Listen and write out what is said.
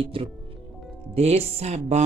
Litro de sabão.